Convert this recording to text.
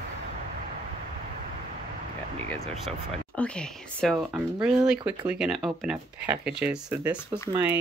God, you guys are so funny. Okay, so I'm really quickly gonna open up packages. So this was my